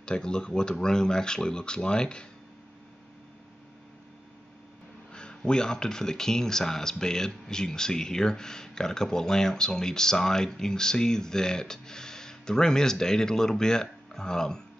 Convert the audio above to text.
Take a look at what the room actually looks like. We opted for the king size bed, as you can see here. Got a couple of lamps on each side. You can see that the room is dated a little bit.